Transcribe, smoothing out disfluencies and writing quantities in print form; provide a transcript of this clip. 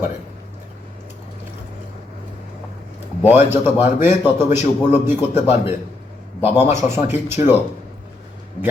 পারে। বয়স যত বাড়বে তত বেশি উপলব্ধি করতে পারবে বাবা মা সবসময় ঠিক ছিল।